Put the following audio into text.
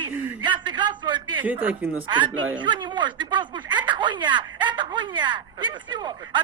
Я сыграл свою песню. Чуєте, як він оскорбляє? А ты ничего не можешь, ты просто будешь: это хуйня, это хуйня, и все. А